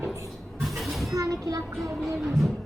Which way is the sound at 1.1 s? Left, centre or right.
Right.